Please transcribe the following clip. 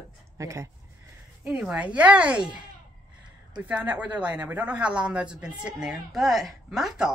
Okay. Yeah. Anyway, yay! We found out where they're laying at. We don't know how long those have been sitting there, but my thought.